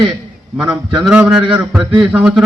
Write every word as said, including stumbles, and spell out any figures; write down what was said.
మనం చంద్రబాబు నాయుడు గారు ప్రతి సంవత్సరం.